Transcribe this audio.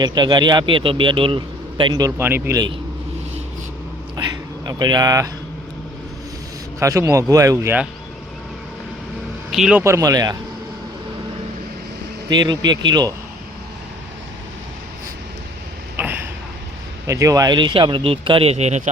એક ટગારી આપીએ તો બે ડોલ ત્રણ ડોલ પાણી પી લઈ. આમ કરી આ ખાસું મોંઘું આવ્યું છે. આ કિલો પર મળે, આ 13 રૂપિયા કિલો. જે વાયેલી છે, આપણે દૂધ કાઢીએ છીએ એને.